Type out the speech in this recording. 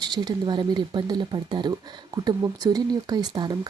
చేయడం ద్వారా మీరు ఇబ్బందులు పడతారు. కుటుంబం సూర్యుని యొక్క ఈ స్థానం.